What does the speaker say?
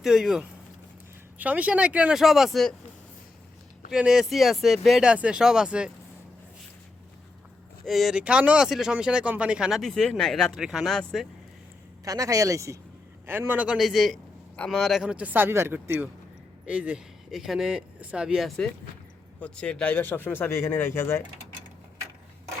হইব, সমস্যা নাই। ট্রেনে সব আছে, ট্রেনে এসি আছে, বেড আছে, সব আছে। এই খানাও আছিল, সমস্যা নাই, কোম্পানি খানা দিছে না, রাত্রে খানা আছে, খানা খাইয়া লাইছি। এখন মনে করেন এই যে আমার এখন হচ্ছে চাবি বার করতে হইব। এই যে এখানে চাবি আছে, হচ্ছে ড্রাইভার সবসময় চাবি এখানে রেখা যায়।